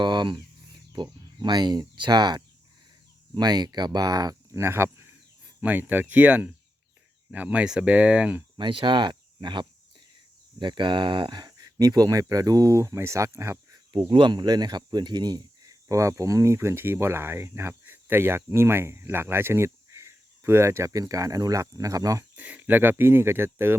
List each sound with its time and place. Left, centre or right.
0.0 s speech: right
4.5 s speech: right; by 8.4 s centre
8.5 s speech: right
14.1 s speech: right
14.3 s speech: right
22.4 s speech: centre